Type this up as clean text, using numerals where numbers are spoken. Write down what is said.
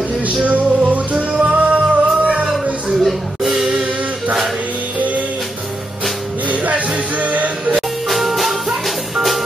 二人に日が沈んで。